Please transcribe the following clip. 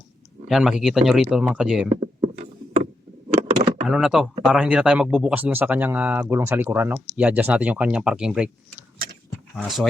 Yan, makikita nyo rito mga ka-GM. Ano na to, para hindi na tayo magbubukas dun sa kanyang gulong sa likuran, no? I-adjust natin yung kanyang parking brake. So